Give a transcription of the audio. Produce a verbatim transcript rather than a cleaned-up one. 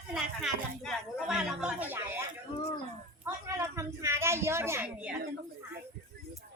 ธนาคารลำดวนเพราะว่าเราต้องขยายอะ เพราะถ้าเราทำชาได้เยอะเนี่ยมันจะต้องใช้